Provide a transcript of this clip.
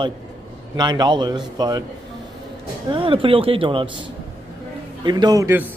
Like $9, but they're pretty okay donuts. Even though there's